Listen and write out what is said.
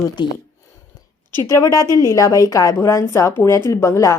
होती. चित्रपटातील लीलाबाई काळभोरांचा पुण्यातील बंगला.